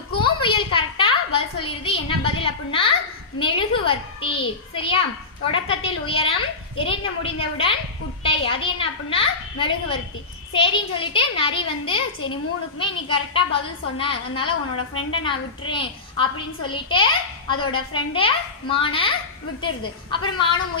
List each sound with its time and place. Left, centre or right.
0.2 s a sound: centre
5.5 s a child's voice: centre
14.8 s a woman's voice: left
15.2 s a child's voice: centre